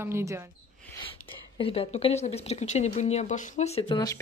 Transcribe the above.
Там не идеально. Ребят, ну, конечно, без приключений бы не обошлось. Это наш